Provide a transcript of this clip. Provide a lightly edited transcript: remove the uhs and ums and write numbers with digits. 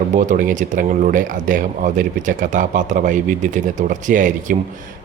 Turbo തുടങ്ങിയ ചിത്രങ്ങളിലൂടെ അദ്ദേഹം അവതരിപ്പിച്ച കഥാപാത്ര വൈവിധ്യത്തിന്റെ തുടർച്ചയായിരിക്കും.